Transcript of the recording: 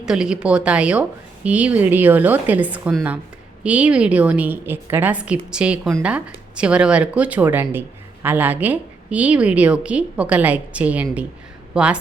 తొలగిపోతాయో ఈ వీడియోలో తెలుసుకుందాం. ఈ వీడియోని ఎక్కడా స్కిప్ చేయకుండా చివరి వరకు చూడండి. అలాగే ఈ వీడియోకి ఒక లైక్ చేయండి.